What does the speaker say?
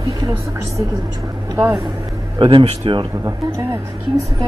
Bir kilosu 48,5. Bu daha uygun. Ödemiş diyor orada da. Evet. Kimisi de.